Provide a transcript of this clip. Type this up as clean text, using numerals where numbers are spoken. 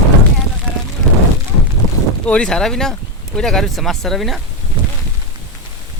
ওই ছাড়াবি না, ওইটা গাড়ি মাছ ছাড়াবি না।